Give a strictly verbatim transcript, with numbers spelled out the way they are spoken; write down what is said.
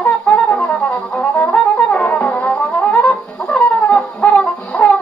(no speech)